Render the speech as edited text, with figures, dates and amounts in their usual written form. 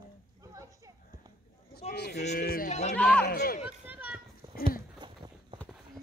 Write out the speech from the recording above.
Hezky, výborně.